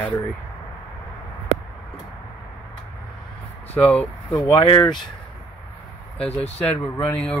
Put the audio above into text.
Battery. So the wires, as I said, were running over.